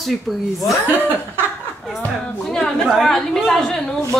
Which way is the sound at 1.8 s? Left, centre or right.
Centre.